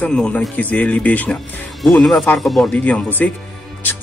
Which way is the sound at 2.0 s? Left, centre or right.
Centre.